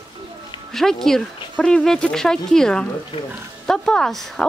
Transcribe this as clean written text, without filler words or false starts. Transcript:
Шакир. Приветик, Шакира. Топаз. А